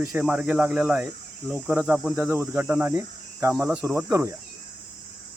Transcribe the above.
विषय मार्गी लागलेला आहे. लवकरच आपण त्याचं उद्घाटन आणि कामाला सुरुवात करूया.